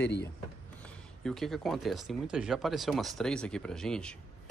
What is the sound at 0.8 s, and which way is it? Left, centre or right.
Speech, centre.